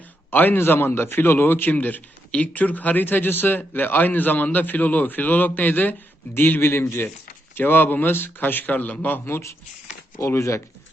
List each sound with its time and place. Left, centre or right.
0.3 s speech: left
0.6 s a man's voice: left
1.7 s a man's voice: left
10.2 s speech: left